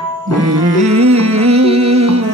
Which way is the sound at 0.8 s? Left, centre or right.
Centre.